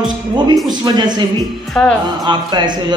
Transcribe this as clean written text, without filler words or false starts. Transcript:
वो भी उस वजह से भी हाँ। आपका ऐसे हो।